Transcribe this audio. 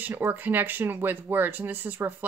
Or connection with words, and this is reflection.